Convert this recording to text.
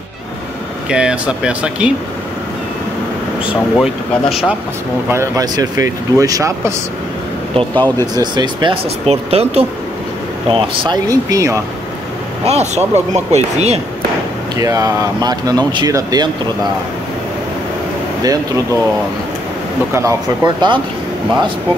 Que é essa peça aqui. São 8 cada chapa, vai ser feito duas chapas, total de 16 peças, portanto. Então, ó, sai limpinho, ó. Ó, sobra alguma coisinha que a máquina não tira dentro do canal que foi cortado, mas pouco.